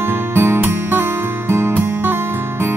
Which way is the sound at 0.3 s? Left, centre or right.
Right.